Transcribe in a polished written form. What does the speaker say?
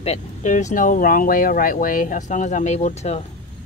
There's no wrong way or right way, as long as I'm able to.